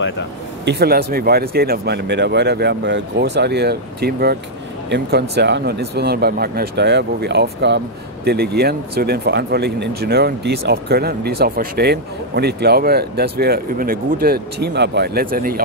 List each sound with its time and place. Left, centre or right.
0.7 s speech: right